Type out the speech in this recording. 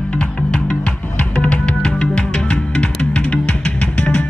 (no speech)